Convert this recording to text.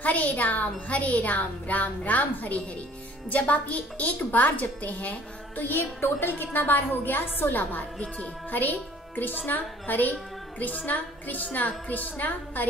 हरे राम हरे राम राम राम हरे हरे। जब आप ये एक बार जपते हैं तो ये टोटल कितना बार हो गया? 16 बार। देखिए, हरे कृष्णा हरे कृष्णा कृष्णा कृष्णा हरे।